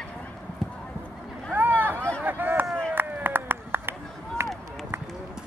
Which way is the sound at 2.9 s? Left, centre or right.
Right.